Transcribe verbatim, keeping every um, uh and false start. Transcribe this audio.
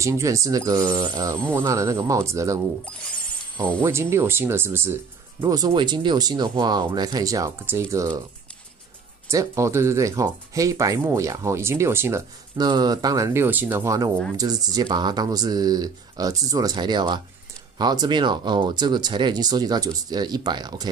星券是那个呃莫娜的那个帽子的任务。哦，我已经六星了，是不是？如果说我已经六星的话，我们来看一下这个，这哦，对对对，吼，黑白莫亚吼，已经六星了。那当然六星的话，那我们就是直接把它当做是呃制作的材料啊。好，这边哦，哦，这个材料已经收集到九十呃一百了，OK。